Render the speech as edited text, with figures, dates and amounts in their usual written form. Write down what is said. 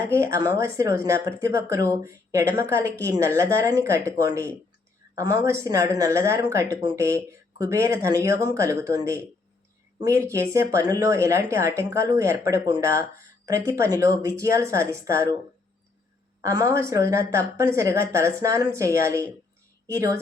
అలాగే అమావాస్య రోజున ప్రతి ఒక్కరూ ఎడమకాలికి నల్లదారాన్ని కట్టుకోండి. అమావాస్య నాడు నల్లదారం కట్టుకుంటే కుబేర ధనయోగం కలుగుతుంది. మీరు చేసే పనుల్లో ఎలాంటి ఆటంకాలు ఏర్పడకుండా ప్రతి పనిలో విజయాలు సాధిస్తారు. అమావాస్య రోజున తప్పనిసరిగా తలస్నానం చేయాలి. ఈ రోజు.